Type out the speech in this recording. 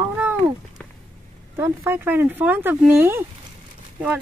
No. Don't fight right in front of me. You want